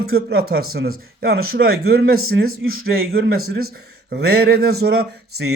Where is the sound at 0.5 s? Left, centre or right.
Right.